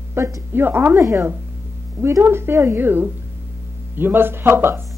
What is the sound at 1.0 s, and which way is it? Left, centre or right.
Speech, right.